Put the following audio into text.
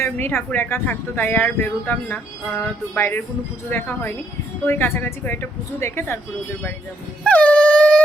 এমনি ঠাকুর একা থাকতো, তাই আর বেরোতাম না, তো বাইরের কোনো পুজো দেখা হয়নি। তো ওই কাছাকাছি কয়েকটা পুজো দেখে তারপরে ওদের বাড়ি যাবো।